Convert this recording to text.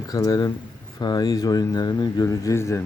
Bankaların faiz oyunlarını göreceğiz demiş.